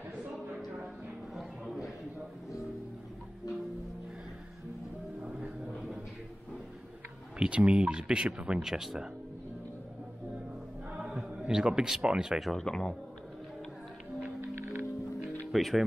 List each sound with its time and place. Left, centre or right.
1.3 s a sound: centre
5.2 s music: centre
7.3 s speech: centre
11.0 s speech: centre
12.5 s a man's voice: centre
14.4 s music: right
15.5 s speech: centre